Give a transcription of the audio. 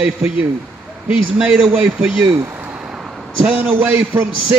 For you. He's made a way for you. Turn away from sin.